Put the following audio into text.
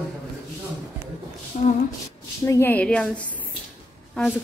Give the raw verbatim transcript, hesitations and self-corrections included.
अँ ल यहाँ हेरिहाल्नुहोस् आज।